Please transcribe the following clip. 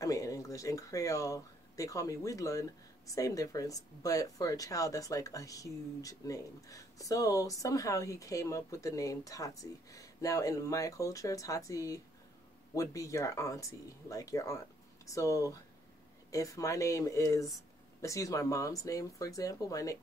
I mean, in English, in Creole, they call me Widlene, same difference, but for a child, that's like a huge name. So somehow he came up with the name Tati. Now, in my culture, Tati would be your auntie, like your aunt. So if my name is, let's use my mom's name, for example.